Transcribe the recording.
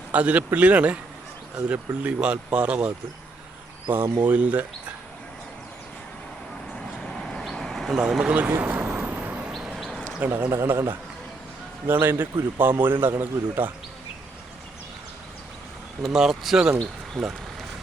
അതിരപ്പള്ളിയിലാണേ, അതിരപ്പള്ളി വാൽപ്പാറ ഭാഗത്ത് പാം ഓയിലിന്റെ കണ്ട നമുക്ക് നോക്കി കണ്ട കണ്ട കണ്ട കണ്ട ഇതാണ് അതിന്റെ കുരു, പാം ഓയിൽ ഉണ്ടാക്കണ കുരു കേട്ടാ. നിറച്ചതാണ് കണ്ട.